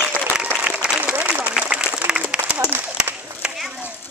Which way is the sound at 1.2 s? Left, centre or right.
Right.